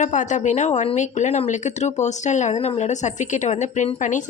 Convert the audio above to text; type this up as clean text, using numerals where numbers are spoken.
பார்த்தோம் அப்படின்னா 1 வீக்குள்ளே நம்மளுக்கு த்ரூ போஸ்டலில் வந்து நம்மளோட சர்டிஃபிகேட்டை வந்து பிரிண்ட் பண்ணி.